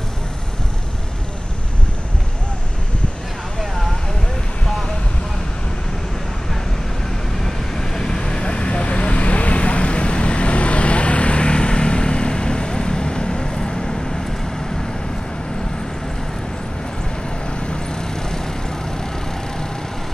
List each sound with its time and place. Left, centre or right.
7.4 s vehicle: centre
17.6 s vehicle: left